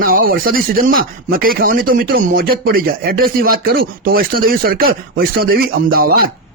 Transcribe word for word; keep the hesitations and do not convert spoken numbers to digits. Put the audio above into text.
આવા વરસાદી સિઝનમાં મકાઈ ખાવાની તો મિત્રો મોજ જ પડી જાય. એડ્રેસની વાત કરું તો વૈષ્ણોદેવી સર્કલ, વૈષ્ણોદેવી, અમદાવાદ.